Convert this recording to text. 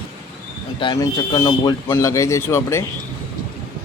Timing ચક્કરનો bolt પણ લગાવી દઈશું આપણે.